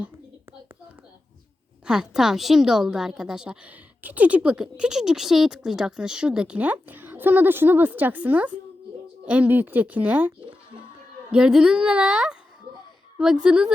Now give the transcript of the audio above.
Heh, tamam, şimdi oldu arkadaşlar. Küçücük bakın. Küçücük şeye tıklayacaksınız şuradakine. Sonra da şunu basacaksınız. En büyüktekine. Gördünüz mü la? Baksanıza.